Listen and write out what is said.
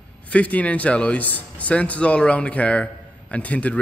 15-inch alloys, sensors all around the car, and tinted.